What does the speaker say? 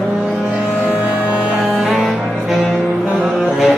(no speech)